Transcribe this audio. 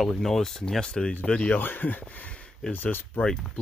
Probably noticed in yesterday's video is this bright